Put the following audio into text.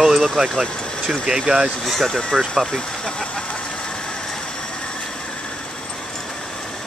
Totally look like two gay guys who just got their first puppy.